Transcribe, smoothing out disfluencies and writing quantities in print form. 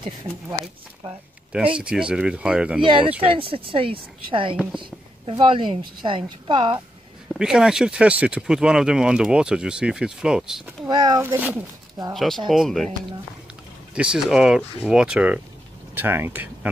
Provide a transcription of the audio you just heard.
Different weights, but density is a little bit higher than the water. The densities change, the volumes change, but we can actually test it to put one of them on the water to see if it floats. Well, they wouldn't float. Just hold it. This is our water tank. And